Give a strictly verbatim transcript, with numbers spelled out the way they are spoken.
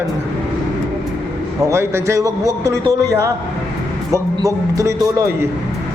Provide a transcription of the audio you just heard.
Okay, tansya, wag wag tuloy-tuloy ha. Wag wag tuloy-tuloy.